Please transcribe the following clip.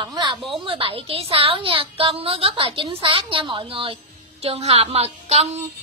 Vẫn là 47,6 kg nha. Cân nó rất là chính xác nha mọi người. Trường hợp mà cân.